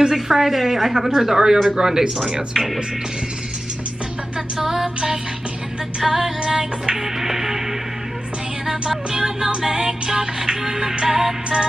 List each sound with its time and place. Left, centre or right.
0.0 s a woman's voice: centre
1.3 s music: right
1.8 s a woman's voice: centre
4.6 s a woman's voice: centre
5.9 s music: centre
7.2 s music: centre
8.6 s music: right